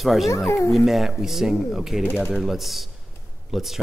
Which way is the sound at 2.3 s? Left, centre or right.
Centre.